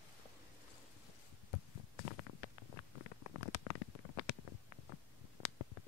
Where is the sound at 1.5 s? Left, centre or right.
Left.